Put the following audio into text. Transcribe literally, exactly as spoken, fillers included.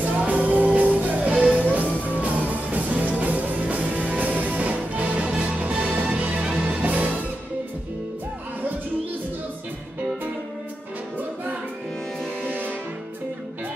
So I heard you missed us. We're back.